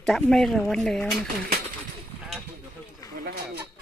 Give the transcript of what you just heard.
จะไม่ร้อนแล้วนะคะ